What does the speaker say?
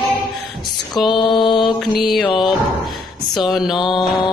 Skokni op so.